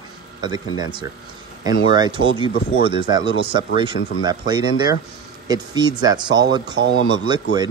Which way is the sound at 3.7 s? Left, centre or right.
Centre.